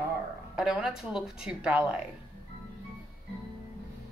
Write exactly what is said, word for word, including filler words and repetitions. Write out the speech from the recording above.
I don't want it to look too ballet.